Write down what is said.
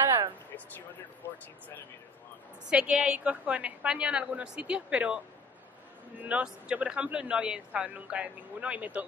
Nada. It's 214 centimeters long. Sé que hay Costco en España en algunos sitios, pero no, yo por ejemplo no había estado nunca en ninguno y me